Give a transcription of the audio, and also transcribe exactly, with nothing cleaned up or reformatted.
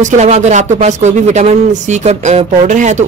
उसके अलावा अगर आपके पास कोई भी विटामिन सी का पाउडर है तो।